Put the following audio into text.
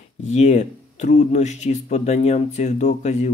Є труднощі з поданням цих доказів.